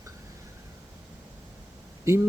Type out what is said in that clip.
In